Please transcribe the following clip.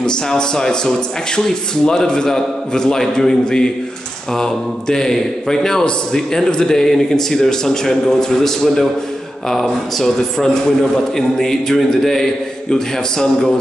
The south side, so it's actually flooded with light during the day. Right now is the end of the day, and you can see there's sunshine going through this window, so the front window, but during the day you'd have sun going.